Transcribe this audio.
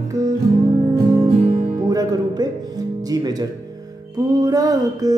करूं, पूरा करूं पे जी मेजर, पूरा।